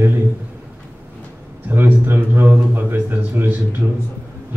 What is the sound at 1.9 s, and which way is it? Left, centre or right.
A man's voice, right.